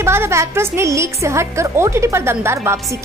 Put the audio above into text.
बाद अब एक्ट्रेस ने लीक से हटकर OTT पर दमदार वापसी।